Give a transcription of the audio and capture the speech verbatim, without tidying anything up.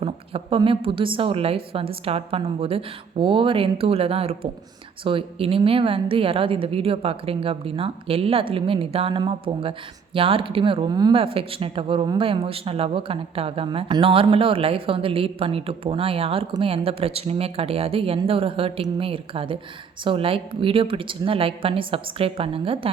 எப்போவுமே புதுசாக ஒரு லைஃப் வந்து ஸ்டார்ட் பண்ணும்போது ஓவர் எந்தூவில் தான் இருப்போம். ஸோ இனிமே வந்து யாராவது இந்த வீடியோ பார்க்குறீங்க அப்படின்னா எல்லாத்துலேயுமே நிதானமாக போங்க. யார்கிட்டையுமே ரொம்ப அஃபெக்ஷனேட்டாவோ ரொம்ப எமோஷ்னலாகவோ கனெக்ட் ஆகாமல் நார்மலாக ஒரு லைஃப்பை வந்து லீட் பண்ணிட்டு போனால் யாருக்குமே எந்த பிரச்சனையுமே கிடையாது, எந்த ஒரு ஹர்ட்டிங்குமே இருக்காது. So like video பிடிச்சிருந்தா லைக் பண்ணி சப்ஸ்கிரைப் பண்ணுங்கள்.